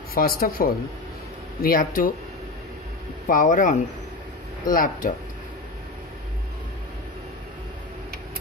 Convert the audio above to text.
First of all, we have to power on laptop.